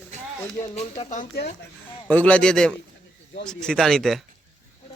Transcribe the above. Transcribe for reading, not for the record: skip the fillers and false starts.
ওই যে লোলটা টানছে। ওইগুলা দিয়ে দে সীতানিতে।